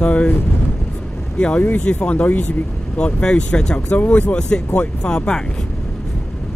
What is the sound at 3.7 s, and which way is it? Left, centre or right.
Speech, left.